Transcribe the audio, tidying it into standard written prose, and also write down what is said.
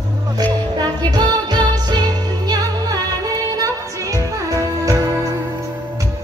딱히 보고 싶은 영화는 없지만.